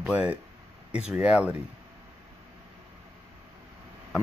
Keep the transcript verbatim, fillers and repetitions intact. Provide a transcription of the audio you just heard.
But it's reality. I'm